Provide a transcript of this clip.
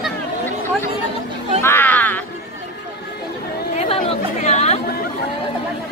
Ah!